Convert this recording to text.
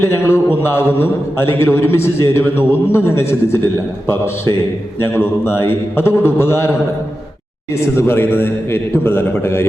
ഞങ്ങൾ ഒന്നാകുന്നു അല്ലെങ്കിൽ ഒരുമിച്ച് ചേരുമെന്ന് ഒന്നും ഞങ്ങൾ ചിന്തിച്ചിട്ടില്ല. പക്ഷേ ഞങ്ങൾ ഒന്നായി. അതുകൊണ്ട് ഉപകാരമുണ്ട് എന്ന് പറയുന്നത് ഏറ്റവും പ്രധാനപ്പെട്ട കാര്യം.